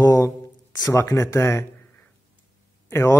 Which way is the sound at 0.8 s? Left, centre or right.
Left.